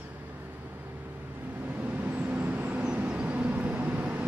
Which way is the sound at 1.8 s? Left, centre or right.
Right.